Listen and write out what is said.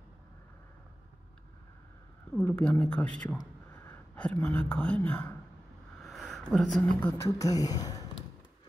Ulubiony kościół Hermana Cohena, urodzonego tutaj.